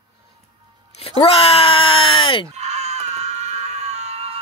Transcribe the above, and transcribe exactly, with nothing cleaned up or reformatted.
Run!